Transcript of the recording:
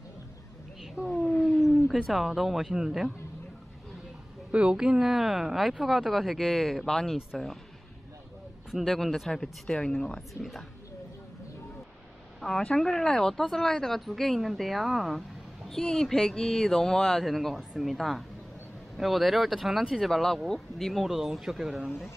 슝, 그죠? 너무 멋있는데요? 그리고 여기는 lifeguard가 되게 많이 있어요. 군데군데 잘 배치되어 있는 것 같습니다. 샹그릴라에 water slide가 두 개 있는데요. 키 100이 넘어야 되는 것 같습니다. 그리고 내려올 때 장난치지 말라고 니모로 너무 귀엽게 그렸는데.